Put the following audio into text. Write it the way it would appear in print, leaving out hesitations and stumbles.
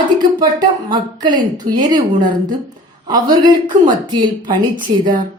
பாதிக்கப்பட்ட மக்களின் துயரை உணர்ந்து அவர்களுக்கு மத்தியில் பணி செய்தார்.